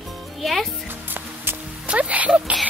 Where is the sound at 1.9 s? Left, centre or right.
Right.